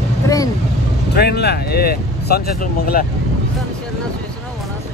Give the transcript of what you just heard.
Train. Train ला? ए, sunset मखु ला? Sunset नं स्वयाच्वना, व नं।